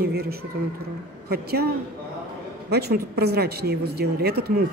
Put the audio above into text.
Не верю, что это натурал. Хотя, бачу, он тут прозрачнее его сделали. Этот мутный.